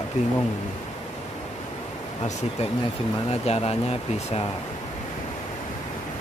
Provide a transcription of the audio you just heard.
Bingung ini arsiteknya gimana caranya bisa.